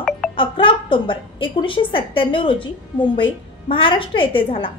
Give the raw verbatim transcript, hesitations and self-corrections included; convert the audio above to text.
अकरा ऑक्टोबर एकोणीसशे सत्त्याण्णव रोजी मुंबई, महाराष्ट्र येथे झाला.